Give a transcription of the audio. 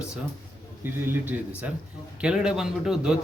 ಇಲ್ಲಿ ಇಟ್ಟಿದ್ದೀವಿ ಸರ್. ಕೆಳಗಡೆ ಬಂದ್ಬಿಟ್ಟು ಧೋತಿ.